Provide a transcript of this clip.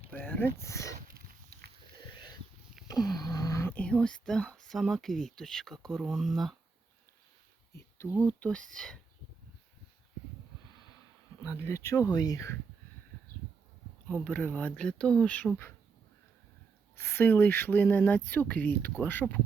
Перець. І ось та сама квіточка коронна. І тут ось. А для чого їх обривати? Для того, щоб сили йшли не на цю квітку, а щоб